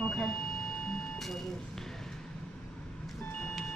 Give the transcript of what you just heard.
Okay.